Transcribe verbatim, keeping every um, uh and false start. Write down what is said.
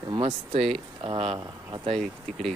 मस्त आहे. आता एक तिकडे.